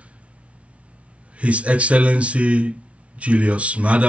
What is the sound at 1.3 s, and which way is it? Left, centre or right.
Speech, right.